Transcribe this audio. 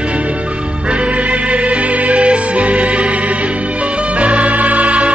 Praise Him.